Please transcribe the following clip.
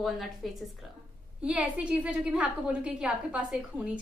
Walnut face scrub. ये ऐसी चीज है जो कि मैं आपको बोलूंगी कि आपके पास एक होनी।